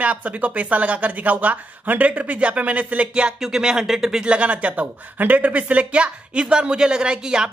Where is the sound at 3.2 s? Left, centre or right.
Centre.